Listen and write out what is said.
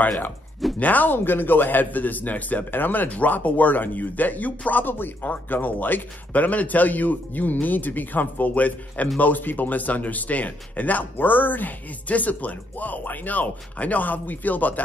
It out. Now I'm gonna go ahead for this next step and I'm gonna drop a word on you that you probably aren't gonna like, but I'm gonna tell you you need to be comfortable with and most people misunderstand. And that word is discipline. Whoa, I know. I know how we feel about that.